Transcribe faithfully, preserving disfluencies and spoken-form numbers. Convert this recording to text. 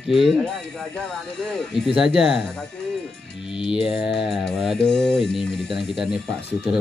Oke. Ya, gitu aja, Bang Dede. Itu saja. Terima kasih. Iya, waduh, ini militan kita nih Pak Sutro.